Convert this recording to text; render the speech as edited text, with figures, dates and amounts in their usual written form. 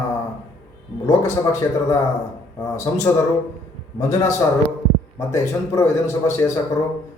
ಲೋಕಸಭಾ ಕ್ಷೇತ್ರದ ಸಂಸದರು ಮಂಜುನಾಥ್ ಸಾರು ಮತ್ತು ಯಶವಂತಪುರ ವಿಧಾನಸಭಾ ಶಾಸಕರು.